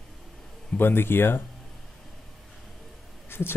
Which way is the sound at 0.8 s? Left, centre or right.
Left.